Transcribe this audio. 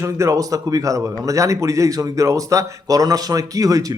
শ্রমিকদের অবস্থা খুবই খারাপ হবে। আমরা জানি পরিযায়ী শ্রমিকদের অবস্থা করোনার সময় কি হয়েছিল।